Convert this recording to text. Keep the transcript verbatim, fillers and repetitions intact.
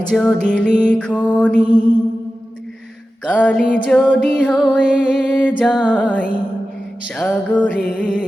যদি লিখনি কালি যদি হয়ে যায় সাগরে।